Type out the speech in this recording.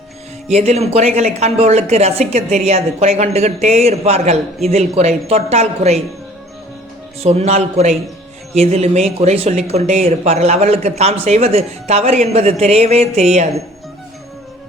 எதிலும் குறைகளை காண்பவர்களுக்கு ரசிக்க தெரியாது. குறை கண்டுகிட்டே இருப்பார்கள். இதில் குறை, தொட்டால் குறை, சொன்னால் குறை, எதிலுமே குறை சொல்லிக்கொண்டே இருப்பார்கள். அவர்களுக்கு தாம் செய்வது தவறு என்பது தெரியவே தெரியாது.